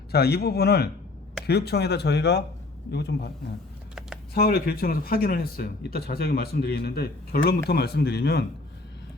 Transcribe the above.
자, 이 부분을 교육청에다 저희가 이거 좀 봐. 예. 4월에 교육청에서 확인을 했어요. 이따 자세하게 말씀드리겠는데 결론부터 말씀드리면.